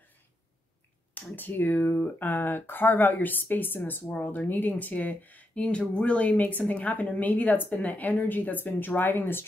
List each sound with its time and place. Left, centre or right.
1.1 s speech: left
4.0 s speech: left